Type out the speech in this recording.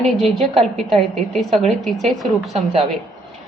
जे जे कल्पिता येते ते सगळे तिचेच रूप समजावे.